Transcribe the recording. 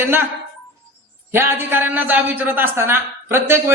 ना. ह्या अधिकाऱ्यांना जाब विचारत असताना प्रत्येक वेळी.